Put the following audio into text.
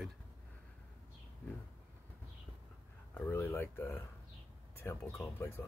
Yeah. I really like the temple complex on